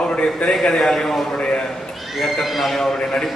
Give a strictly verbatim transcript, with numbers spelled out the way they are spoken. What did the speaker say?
அவருடைய திரைக்கதையாலையும் அவருடைய இயக்கத்தினாலையும் அவருடைய நடிப்பு.